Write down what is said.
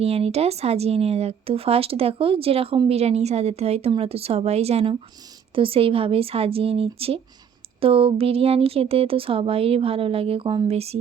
বিরিয়ানিটা সাজিয়ে নেওয়া যাক। তো ফার্স্ট দেখো, যেরকম বিরিয়ানি সাজাতে হয় তোমরা তো সবাই জানো, তো সেইভাবেই সাজিয়ে নিচ্ছি। তো বিরিয়ানি খেতে তো সবাইই ভালো লাগে কম বেশি।